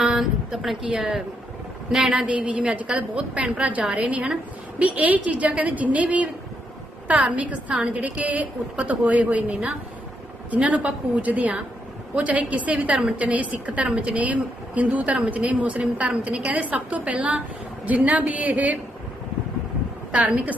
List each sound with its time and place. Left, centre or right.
0.0 s a woman's voice: centre; by 9.6 s right
10.6 s a woman's voice: right
20.1 s a woman's voice: right